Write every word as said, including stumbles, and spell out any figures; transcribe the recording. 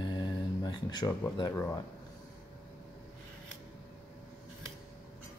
And making sure I've got that right.